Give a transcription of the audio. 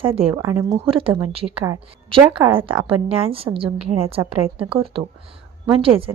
देव आणि मुहूर्त म्हणजे काळ. ज्या काळात आपण ज्ञान समजून घेण्याचा प्रयत्न करतो, म्हणजेच.